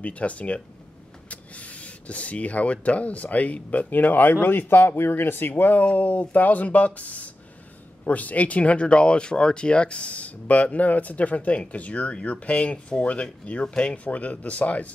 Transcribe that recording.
Be testing it to see how it does. But you know, I really thought we were going to see, well, $1,000 versus $1,800 for RTX, but no, it's a different thing because you're paying for the size.